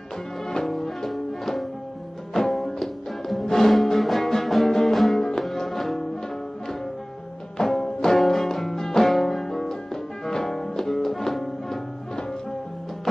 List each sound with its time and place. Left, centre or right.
0.7 s music: centre
3.4 s music: centre
3.7 s music: centre
7.5 s music: centre